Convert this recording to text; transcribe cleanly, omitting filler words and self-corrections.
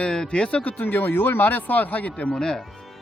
대석 같은 경우 6월 말에 수확하기 때문에.